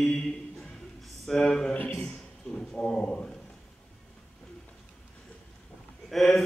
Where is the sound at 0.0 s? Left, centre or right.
Centre.